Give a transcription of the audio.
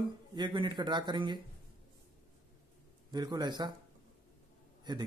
1 minute का draw करेंगे, बिल्कुल ऐसा। ये देखिए।